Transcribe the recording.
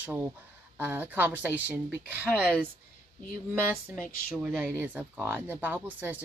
conversation, because you must make sure that it is of God. And the Bible says